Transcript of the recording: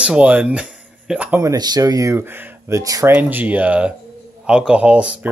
This one, I'm going to show you the Trangia alcohol